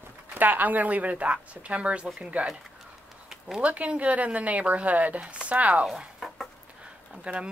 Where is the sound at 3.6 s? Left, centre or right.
Right.